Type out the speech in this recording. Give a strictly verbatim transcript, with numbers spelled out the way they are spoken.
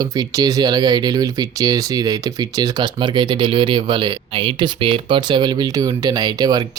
Fit చేసి అలాగే ideal wheel fit చేసి ఇదైతే ఫిట్ చేసి కస్టమర్కి అయితే డెలివరీ ఇవ్వాలి. Night spare parts availability ఉంటే నైటే వర్క్.